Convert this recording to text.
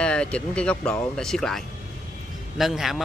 Chỉnh cái góc độ chúng ta siết lại, nâng hạ.